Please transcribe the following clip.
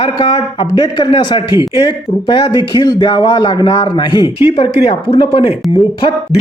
आधार card update करण्यासाठी 1 रुपया देखील द्यावा लागणार नाही. ही प्रक्रिया पूर्णपणे मोफत.